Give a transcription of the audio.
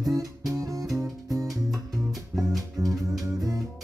(no speech)